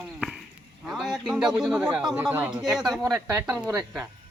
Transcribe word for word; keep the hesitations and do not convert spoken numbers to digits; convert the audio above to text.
একদম তিনটা পর্যন্ত দেখা হবে। মোটামুটি ঠিকই আছে। একটার পর একটা, একটার পর একটা।